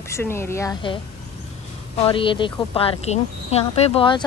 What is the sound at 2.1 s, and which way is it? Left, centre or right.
Speech, centre.